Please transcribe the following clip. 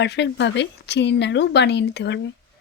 পারফেক্টভাবে চিনির নাড়ু বানিয়ে নিতে পারবে।